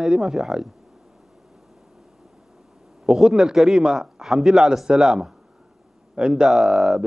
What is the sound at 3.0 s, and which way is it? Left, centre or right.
A man's voice, centre.